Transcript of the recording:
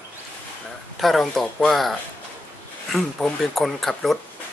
นะถ้าเราตอบว่า ผมเป็นคนขับรถ